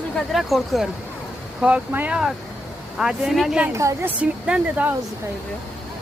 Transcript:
Kadir'e korkuyorum. Korkma yok. Adrenalin. Simitten kayacağız. Simitten de daha hızlı kayılıyor.